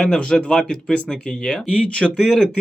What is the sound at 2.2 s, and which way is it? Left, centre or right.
Speech, centre.